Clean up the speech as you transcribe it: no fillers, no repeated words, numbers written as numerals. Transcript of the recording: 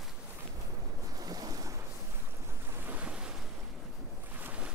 (no speech)